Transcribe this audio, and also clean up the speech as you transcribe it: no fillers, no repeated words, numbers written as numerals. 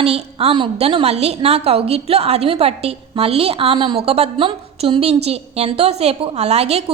అని ఆ ముగ్ధను మళ్ళీ నా కౌగిట్లో అదిమిపట్టి మళ్ళీ ఆమె ముఖపద్మం చుంబించి ఎంతోసేపు అలాగే.